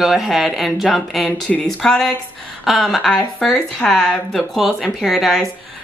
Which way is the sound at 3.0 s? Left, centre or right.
Centre.